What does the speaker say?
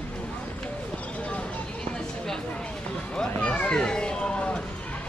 Parece.